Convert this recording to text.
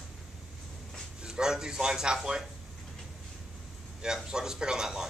Aren't these lines halfway? Yeah, so I'll just pick on that line.